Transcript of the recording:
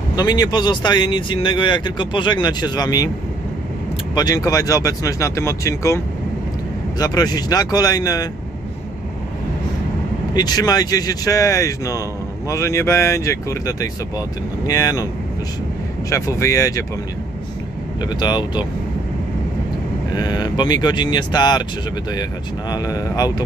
No mi nie pozostaje nic innego, jak tylko pożegnać się z wami. Podziękować za obecność na tym odcinku. Zaprosić na kolejne. I trzymajcie się, cześć, no. Może nie będzie, kurde, tej soboty. No nie, no. Już szefu wyjedzie po mnie, żeby to auto. Bo mi godzin nie starczy, żeby dojechać, no ale auto.